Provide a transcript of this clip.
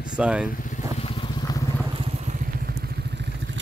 Sign.